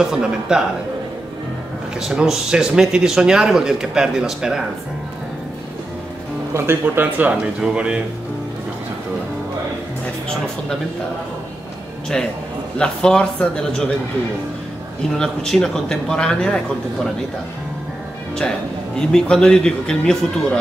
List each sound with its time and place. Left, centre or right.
0.0 s a man's voice: centre
2.0 s a man's voice: centre
6.5 s speech: right; by 8.0 s centre
12.7 s a man's voice: centre
15.1 s a man's voice: centre
18.9 s a man's voice: centre